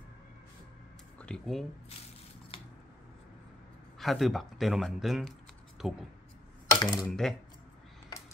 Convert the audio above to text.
그리고 하드 막대로 만든 도구, 이 정도인데.